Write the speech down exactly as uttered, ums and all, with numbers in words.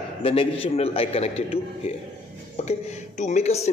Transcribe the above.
The negative terminal I connected to here. Okay, to make a